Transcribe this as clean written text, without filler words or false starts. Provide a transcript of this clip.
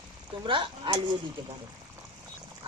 তোমরা আলুও দিতে পারো।